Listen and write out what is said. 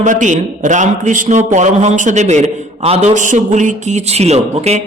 Number 3, Ramakrishna পরমহংসদেবের আদর্শগুলি কি ছিল? ওকে।